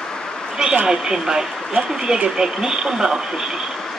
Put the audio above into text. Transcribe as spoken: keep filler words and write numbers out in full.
Sicherheitshinweis. Lassen Sie Ihr Gepäck nicht unbeaufsichtigt.